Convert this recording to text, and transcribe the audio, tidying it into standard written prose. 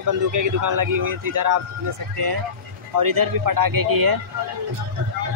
बंदूकें की दुकान लगी हुई है, तो इधर आप ले सकते हैं। और इधर भी पटाखे की है।